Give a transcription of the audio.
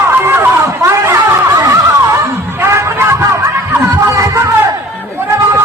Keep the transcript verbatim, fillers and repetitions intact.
ওরে বাবা।